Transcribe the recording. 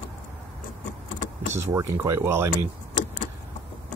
This is working quite well, I mean.